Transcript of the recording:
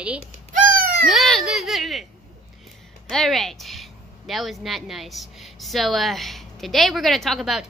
Ready? Alright, that was not nice. So, today we're going to talk about